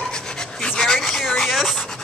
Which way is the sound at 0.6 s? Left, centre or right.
Centre.